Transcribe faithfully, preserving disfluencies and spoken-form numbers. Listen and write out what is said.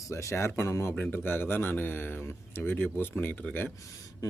Share பண்ணணும் அப்படின்றதுக்காக தான் நான் வீடியோ போஸ்ட் பண்ணிக்கிட்டு இருக்கேன்.